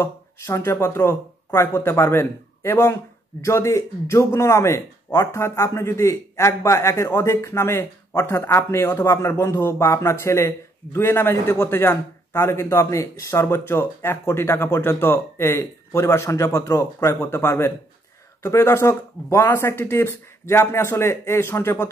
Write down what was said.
সঞ্চয়পত্র ক্রয় করতে পারবেন। এবং যদি যুগ্ম নামে, অর্থাৎ আপনি যদি এক বা একের অধিক নামে, অর্থাৎ আপনি অথবা আপনার বন্ধু বা আপনার ছেলে দুয়ে নামে যদি করতে যান, তাহলে কিন্তু আপনি সর্বোচ্চ 1 কোটি টাকা পর্যন্ত এই পরিবার সঞ্চয়পত্র ক্রয় করতে পারবেন। তো প্রিয় দর্শক, বোনাস একটি টিপস যে আপনি আসলে এই সঞ্চয়পত্র